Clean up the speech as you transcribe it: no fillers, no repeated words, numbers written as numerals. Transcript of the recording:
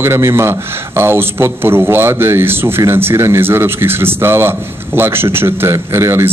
Programima, a uz potporu Vlade i sufinanciranje iz europskih sredstava lakše ćete realizirati.